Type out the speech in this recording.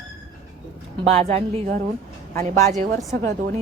बाज आणली घरून आणि बाजेवर सगळं दोन्ही.